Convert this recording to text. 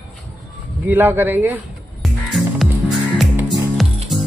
गीला करेंगे।